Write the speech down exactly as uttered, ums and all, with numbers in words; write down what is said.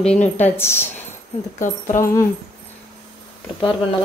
அப்படின்னு விட்டாச்சு. அதுக்கப்புறம் ப்ரிப்பேர் பண்ண.